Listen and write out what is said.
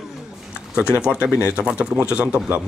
Se ține foarte bine, este foarte frumos ce se întâmplă.